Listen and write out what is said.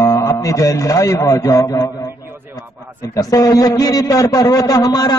अपनी जो है लाइव जो वीडियोस है वो आप हासिल कर सकते हैं। तो यकीनी तौर पर वो तो हमारा।